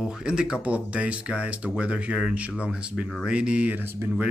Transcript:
In the couple of days, guys, the weather here in Shillong has been rainy. It has been very